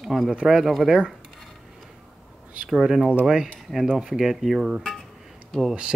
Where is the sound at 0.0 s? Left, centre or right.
Centre.